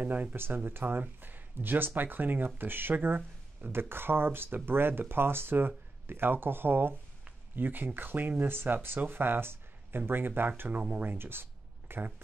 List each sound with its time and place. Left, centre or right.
0.0 s speech: right
1.2 s a sound: right
2.0 s speech: right